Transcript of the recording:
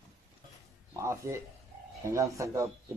Maaf, cik. Jangan sangka.